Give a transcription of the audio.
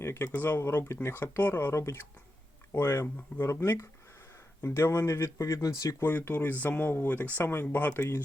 Як я казав, робить не Хатор, а робить ОМ виробник, де вони відповідно цю клавіатуру і замовили, так само як багато інших.